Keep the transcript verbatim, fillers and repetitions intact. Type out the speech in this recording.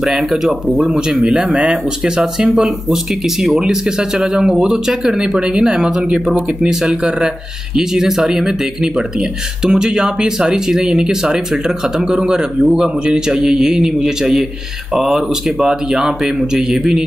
Brand का जो approval मुझे मिला है, मैं उसके साथ सिंपल उसकी किसी और लिस्ट के साथ चला जाऊंगा। वो तो चेक करनी पड़ेगी ना अमेज़न के ऊपर वो कितनी सेल कर रहा है, ये चीज़ें सारी हमें देखनी पड़ती हैं। तो मुझे यहाँ पे ये सारी चीज़ें यानी कि सारे फिल्टर ख़त्म करूँगा। रिव्यू का मुझे नहीं चाहिए, ये नहीं मुझे चाहिए, और उसके बाद यहाँ पे मुझे ये भी नहीं।